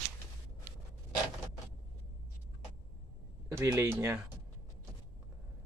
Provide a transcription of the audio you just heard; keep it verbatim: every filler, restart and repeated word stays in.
relay niya.